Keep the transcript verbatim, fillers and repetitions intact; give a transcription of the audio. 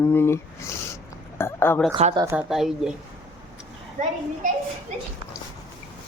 મમ્મીની આપણે ખાતા ખાતા આવી જાય.